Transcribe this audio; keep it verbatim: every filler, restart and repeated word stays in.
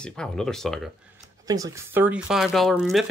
Wow, another Saga. That thing's like thirty-five dollar mythic.